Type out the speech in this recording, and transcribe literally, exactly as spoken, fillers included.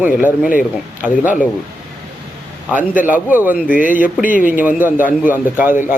எல்லாருமேலே இருக்கும். அதுக்கு தான் லவ். அந்த லவ்வை வந்து எப்படி இவங்க வந்து அந்த அன்பு, அந்த காதல்.